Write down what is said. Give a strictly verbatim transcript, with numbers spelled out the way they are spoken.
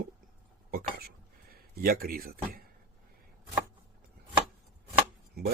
Покажу, як різати.